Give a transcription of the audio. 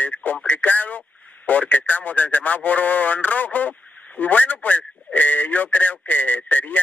Es complicado porque estamos en semáforo en rojo y bueno, pues yo creo que sería.